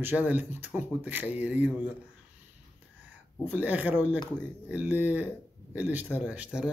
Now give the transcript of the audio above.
مش أنا اللي أنتم متخيلينه ده. وفي الآخر أقول لكم إيه، اللي اشترى اشترى.